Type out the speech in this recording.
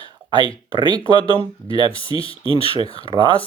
а й прикладом для всіх інших рас.